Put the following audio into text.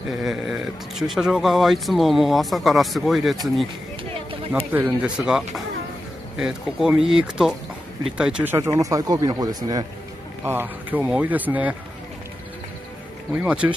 駐車場側はいつももう朝からすごい列になってるんですが、ここを右行くと立体駐車場の最後尾の方ですね。ああ、今日も多いですね。もう今駐